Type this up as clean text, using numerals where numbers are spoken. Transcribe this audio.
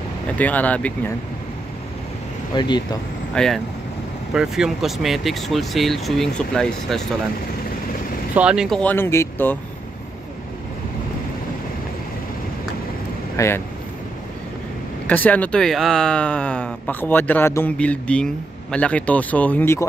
Ito yung Arabic niyan. Or dito. Ayan. Perfume, Cosmetics, Wholesale, Sewing Supplies, Restaurant. So ano yung ko kung anong gate to? Ayan. Kasi ano to eh, pakwadradong building. Malaki to. So hindi ko